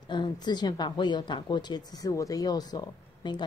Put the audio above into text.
之前法会有打过结，只是我的右手没感。